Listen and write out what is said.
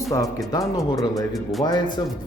Ставки даного реле відбувається в